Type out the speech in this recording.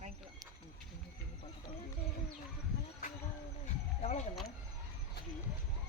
வாங்கிக்கலாம். எவ்வளோ கண்ணு?